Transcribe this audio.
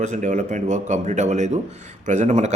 Development work complete అవ్వలేదు. Present మన.